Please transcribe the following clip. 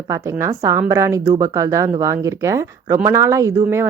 பார்த்தீங்கன்னா சாம்பிராணி தூபக்கால் தான் வந்து வாங்கியிருக்கேன். ரொம்ப நாளாக இதுவுமே.